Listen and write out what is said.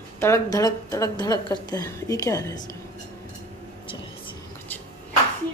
तड़क धड़क तड़क धड़क करते हैं। ये क्या है इसमें? चलो ऐसे कुछ।